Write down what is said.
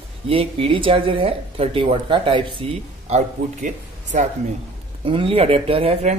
ये एक PD charger है 30 वाट का, टाइप सी आउटपुट के साथ में। ओनली अडेप्टर है फ्रेंड।